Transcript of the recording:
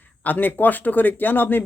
আপনি কষ্ট করে কেন আপনি